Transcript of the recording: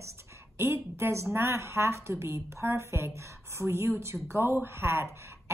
It does not have to be perfect for you to go ahead.